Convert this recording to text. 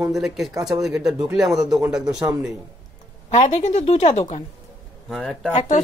Phone দিলে কাঁচা বাজার গেটটা ঢুকলে আমাদের দোকানটা একদম সামনেই। ভাইদের কিন্তু দুইটা দোকান। হ্যাঁ, একটা। একটা।